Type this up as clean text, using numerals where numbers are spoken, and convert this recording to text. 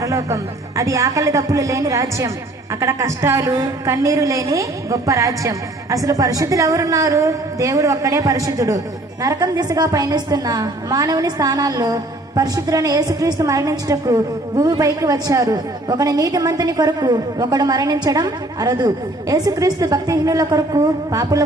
పరలోకం. అది ఆకలి దప్పులు లేని రాజ్యం. అక్కడ కష్టాలు కన్నీరు లేని గొప్ప రాజ్యం. అసలు పరిశుద్ధులు ఎవరున్నారు? దేవుడు ఒక్కడే పరిశుద్ధుడు. నరకం దిశగా పయనిస్తున్న మానవుని స్థానాల్లో పరిశుద్ధులైన యేసుక్రీస్తు మరణించుటకు భూమిపైకి వచ్చారు. ఒకని నీతిమంతుని కొరకు ఒకడు మరణించడం అరదు. యేసుక్రీస్తు భక్తిహీనుల కొరకు, పాపుల.